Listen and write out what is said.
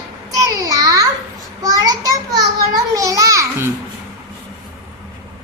எல்லாம் புறத்து போகணும் இல. ம்.